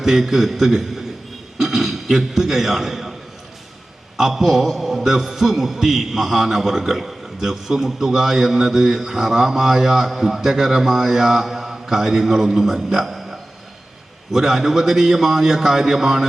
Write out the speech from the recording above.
ത്തേക്ക് എത്തുകയാണ്. അപ്പോ ദഫ് മുട്ടി മഹാനവറുകൾ. ദഫ് മുട്ടുക എന്നത് ഹറാമായ കുറ്റകരമായ കാര്യങ്ങളൊന്നുമല്ല, ഒരു അനുവദനീയമായ കാര്യമാണ്.